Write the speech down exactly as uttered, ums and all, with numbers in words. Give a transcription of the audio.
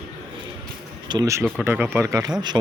চল্লিশ লক্ষ টাকা পার কাঠা।